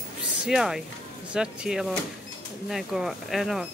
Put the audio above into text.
Sjaj za tijelo, nego eno.